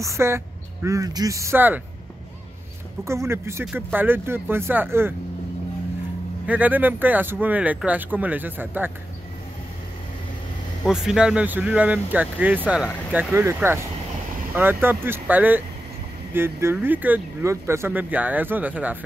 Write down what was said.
Faire du sale. Pour que vous ne puissiez que parler d'eux, penser à eux. Regardez même quand il y a souvent les clashs, comment les gens s'attaquent. Au final, même celui-là même qui a créé ça, là, qui a créé le clash, on entend plus parler de lui que de l'autre personne même qui a raison dans cette affaire.